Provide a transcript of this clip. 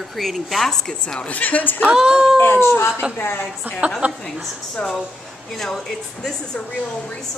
Creating baskets out of it and shopping bags and other things. So, you know, this is a real resource.